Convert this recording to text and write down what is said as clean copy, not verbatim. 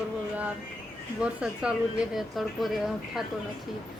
આ વરસાદ ચાલુ રહે છે, તડકો થતો નથી.